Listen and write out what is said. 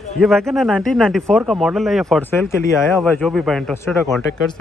ये वैगन है 1994 का मॉडल है, ये फॉर सेल के लिए आया हुआ है। जो भी भाई इंटरेस्टेड है कांटेक्ट कर।